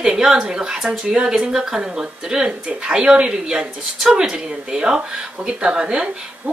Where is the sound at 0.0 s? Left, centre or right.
Centre.